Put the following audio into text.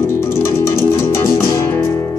(no speech)